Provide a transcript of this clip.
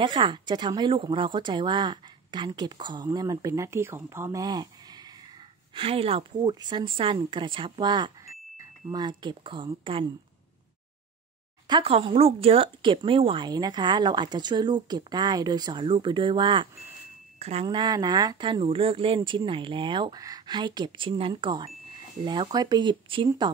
ค่ะจะทำให้ลูกของเราเข้าใจว่าการเก็บของเนี่ยมันเป็นหน้าที่ของพ่อแม่ ให้เราพูดสั้นๆกระชับว่า มาเก็บของกัน ถ้าของของลูกเยอะเก็บไม่ไหวนะคะเราอาจจะช่วยลูกเก็บได้โดยสอนลูกไปด้วยว่า ครั้งหน้านะถ้าหนูเลิกเล่นชิ้นไหนแล้วให้เก็บชิ้นนั้นก่อนแล้วค่อยไปหยิบชิ้นต่อ